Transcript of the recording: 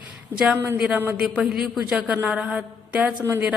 ज्या मंदिरामध्ये पहिली पूजा करणार आहात त्याच मंदिरात.